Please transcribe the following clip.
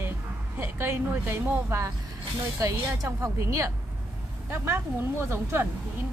Hệ cây nuôi cấy mô và nuôi cấy trong phòng thí nghiệm. Các bác muốn mua giống chuẩn thì.